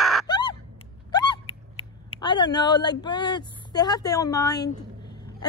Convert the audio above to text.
Come on, come on. I don't know, like birds, they have their own mind.